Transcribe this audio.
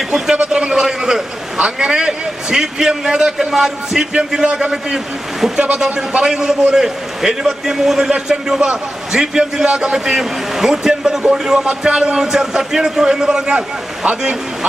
കുറ്റപത്രം എന്ന് പറയുന്നത്. അങ്ങനെ CPM നേതാക്കന്മാരും CPM ജില്ലാ കമ്മിറ്റിയും കുറ്റപത്രത്തിൽ പറയുന്നത് പോലെ 73 ലക്ഷം രൂപ CPM ജില്ലാ കമ്മിറ്റിയും 180 കോടി രൂപ മറ്റാളുകളും ചേർത്ത് തട്ടിയെടുത്തു എന്ന് പറഞ്ഞാൽ അതിൽ